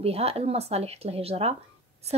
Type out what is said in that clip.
بها المصالح الهجرة.